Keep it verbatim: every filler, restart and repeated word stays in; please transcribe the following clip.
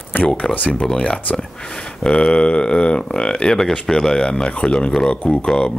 Jól kell a színpadon játszani. Érdekes példája ennek, hogy amikor a Kulka